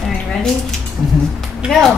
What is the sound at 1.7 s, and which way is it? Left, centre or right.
Speech, centre.